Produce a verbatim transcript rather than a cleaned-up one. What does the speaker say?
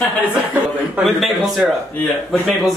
With maple syrup. Yeah. With maple